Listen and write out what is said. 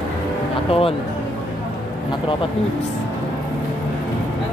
Mga tol, mga tropa pips.